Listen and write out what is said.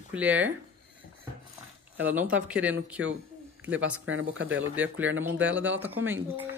Colher. Ela não tava querendo que eu levasse a colher na boca dela. Eu dei a colher na mão dela, ela tá comendo.